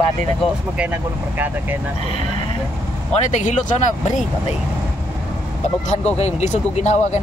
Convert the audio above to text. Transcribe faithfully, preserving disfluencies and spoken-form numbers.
Body na ko. Tapos magkay na ko ng barkada kay na ko. Mo ni tig hilot sana, bari patay. Panuthan ko kay lisod ko ginawa kay.